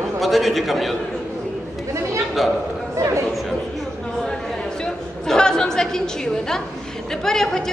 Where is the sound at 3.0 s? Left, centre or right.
Right.